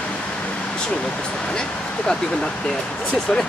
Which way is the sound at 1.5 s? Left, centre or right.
Centre.